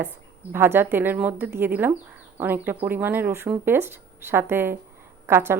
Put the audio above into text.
ভাজা তেলের মধ্যে দিয়ে দিলাম অনেকটা পরিমাণে রসুন পেস্ট, সাথে কাঁচা।